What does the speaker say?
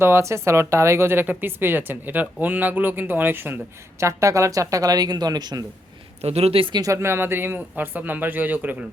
দেওয়া আছে, সালোয়ারটা 2.5 গজের একটা পিস পেয়ে যাচ্ছেন। এটার ওড়নাগুলো কিন্তু অনেক সুন্দর, চারটা কালার, চারটা কালারই কিন্তু অনেক সুন্দর। তো দ্রুত স্ক্রিনশট মেরে আমাদের এই হোয়াটসঅ্যাপ নাম্বারে যোগাযোগ করে ফেলুন।